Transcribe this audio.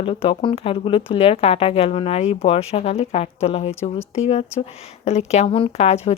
তখন কাঠগুলো তুলে আর কাটা গেল না। আর এই বর্ষাকালে কাঠ তোলা হয়েছে, বুঝতেই পারছো তাহলে কেমন কাজ হচ্ছে।